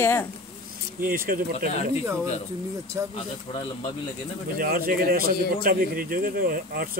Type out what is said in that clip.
है। ये इसका दुपट्टा। चुन्नी अच्छा। अगर थोड़ा लंबा भी लगे ना। बाजार से अगर ऐसा दुपट्टा भी खरीदोगे तो 800।